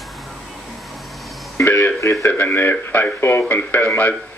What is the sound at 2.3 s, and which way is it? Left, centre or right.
A man's voice, left.